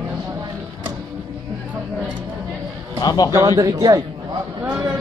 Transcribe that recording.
Kan de Ricky.